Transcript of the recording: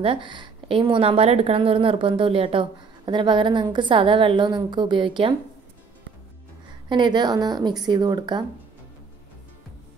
ഈ മൂന്നാം പാൽ എടുക്കണം എന്നൊരു നിർബന്ധമില്ല കേട്ടോ. അതിന് പകരം നിങ്ങൾക്ക് സാധാ വെള്ളവും നിങ്ങൾക്ക് ഉപയോഗിക്കാം. ഇനി ഇത് ഒന്ന് മിക്സ് ചെയ്ത് കൊടുക്കാം.